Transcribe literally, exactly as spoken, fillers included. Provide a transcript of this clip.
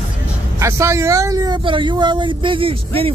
I saw you earlier, but you were already busy getting.